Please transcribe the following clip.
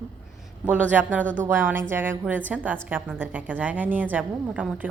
বললো যে আপনারা তো দুবাই অনেক জায়গায় ঘুরেছেন, তো আজকে আপনাদেরকে একটা জায়গায় নিয়ে যাব। মোটামুটি।